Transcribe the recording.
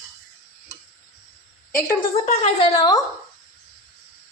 एक चमचा टाकायचा आहे ना हो.